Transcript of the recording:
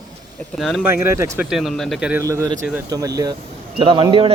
ഞാനും ഭയങ്കരമായിട്ട് എക്സ്പെക്ട് ചെയ്യുന്നുണ്ട്. എന്റെ കരിയറിൽ ഇതുവരെ ചെയ്ത ഏറ്റവും വലിയ ചേട്ടാ, വണ്ടി എവിടെ?